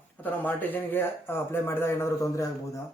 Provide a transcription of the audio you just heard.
ಅಥವಾ ನಾವು ಮಾನಿಟೈಸೇಷನ್ಗೆ ಅಪ್ಲೈ ಮಾಡಿದಾಗ ಏನಾದರೂ ತೊಂದರೆ ಆಗ್ಬೋದಾ?